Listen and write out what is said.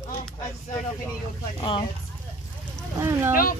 Oh, I just don't know if we need to go collect tickets. I don't know.